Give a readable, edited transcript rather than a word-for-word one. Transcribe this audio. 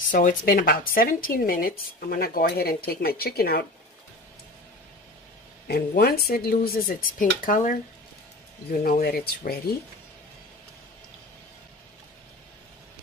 So it's been about 17 minutes. I'm going to go ahead and take my chicken out. And once it loses its pink color, you know that it's ready.